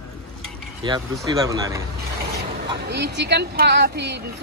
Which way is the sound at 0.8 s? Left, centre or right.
Centre.